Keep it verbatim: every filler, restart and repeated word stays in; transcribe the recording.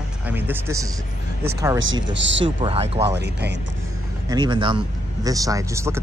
I mean, this, this is, this car received a super high quality paint. And even down this side, just look at